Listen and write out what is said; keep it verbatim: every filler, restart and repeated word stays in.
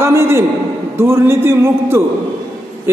আগামী দিন দুর্নীতিমুক্ত।